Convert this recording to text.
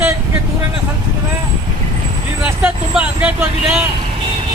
ದೂರನ್ನು ಸಲ್ಲಿಸಿದ್ದೇವೆ. ಈ ರಸ್ತೆ ತುಂಬ ಹದಗೆಟ್ಟೋಗಿದೆ.